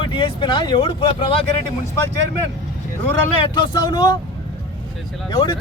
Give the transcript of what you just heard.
డిఎస్పీనా? ఎవడు Prabhakar Reddy municipal chairman? రూరల్లో ఎట్లా వస్తావు నువ్వు? ఎవడు?